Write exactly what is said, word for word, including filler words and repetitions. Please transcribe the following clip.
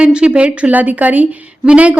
यांची भेट जिल्हाधिकारी विनय.